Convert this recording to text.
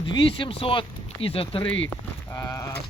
2700, і за 3.